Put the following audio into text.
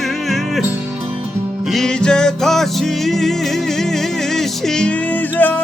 이제 다시 시작.